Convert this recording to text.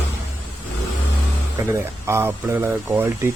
കണ്ടില്ലേ ആപ്പിളുകളെ ക്വാളിറ്റി.